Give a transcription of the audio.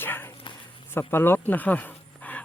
สับปะรดนะครับ